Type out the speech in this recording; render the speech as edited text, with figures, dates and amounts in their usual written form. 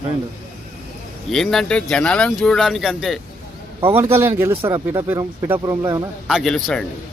ఏంటంటే జనాలను చూడడానికి అంతే. పవన్ కళ్యాణ్ గెలుస్తారా పిఠాపురంలో ఏమైనా? గెలుస్తాడండి.